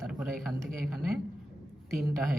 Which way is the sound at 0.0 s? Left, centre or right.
Centre.